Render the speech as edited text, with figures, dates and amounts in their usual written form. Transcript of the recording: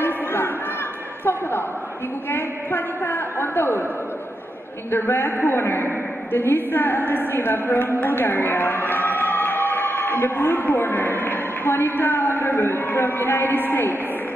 청코너 미국의 콰니타 언더우드. In the red corner, Denitsa Alexeeva from Bulgaria. In the blue corner, Juanita Underwood from United States.